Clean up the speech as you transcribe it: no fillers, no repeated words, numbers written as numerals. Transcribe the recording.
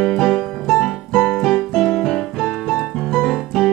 (no speech)